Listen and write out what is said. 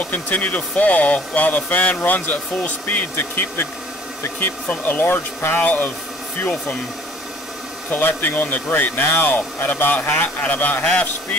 Continue to fall while the fan runs at full speed to keep from a large pile of fuel from collecting on the grate. Now at about half speed.